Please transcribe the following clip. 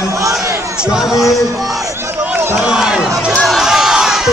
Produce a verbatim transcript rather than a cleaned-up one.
Kamil Taraj.